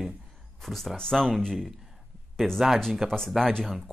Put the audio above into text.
frustração, de pesar, de incapacidade, de rancor.